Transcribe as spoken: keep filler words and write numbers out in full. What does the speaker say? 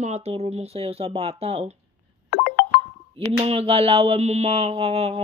Mga turo mong sayaw sa bata, oh. Yung mga galawan mo, mga.